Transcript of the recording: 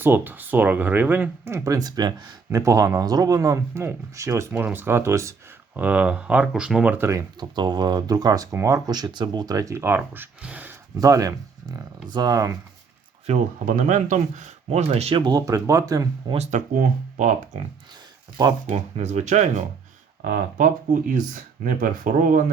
540 гривень. Ну, в принципі, непогано зроблено. Ну, ще ось можемо сказати, ось аркуш номер 3. Тобто в друкарському аркуші це був третій аркуш. Далі, за філ-абонементом можна ще було придбати ось таку папку. Папку не звичайну, а папку із неперфорованим.